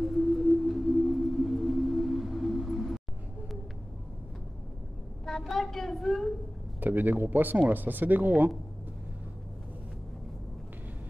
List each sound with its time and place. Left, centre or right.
0.0 s music: centre
5.2 s a sound: centre
6.8 s speech: right